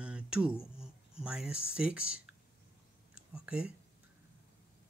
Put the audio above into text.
2 minus 6, okay.